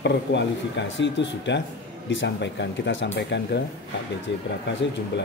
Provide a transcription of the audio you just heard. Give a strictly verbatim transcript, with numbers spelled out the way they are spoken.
Perkualifikasi itu sudah disampaikan, kita sampaikan ke Pak P J berapa sih jumlah.